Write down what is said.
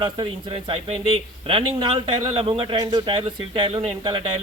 వస్తుంది. ఇన్సూరెన్స్ అయిపోయింది. రన్నింగ్ నాలుగు టైర్లలో ముంగట రెండు టైర్లు సిల్ టైర్లు, వెనకాల టైర్లు.